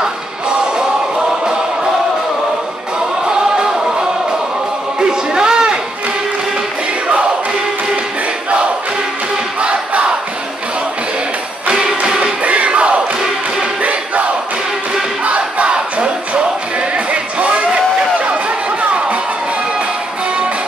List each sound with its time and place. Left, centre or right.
3.3 s music: centre
5.1 s a sound: centre
9.6 s crowd: right
12.0 s music: right
15.2 s music: right